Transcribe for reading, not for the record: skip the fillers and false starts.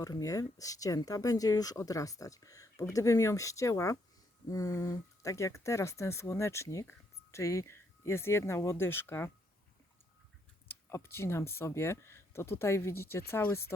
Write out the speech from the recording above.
Formie ścięta będzie już odrastać. Bo gdybym ją ścięła, tak jak teraz ten słonecznik, czyli jest jedna łodyżka, obcinam sobie, to tutaj widzicie cały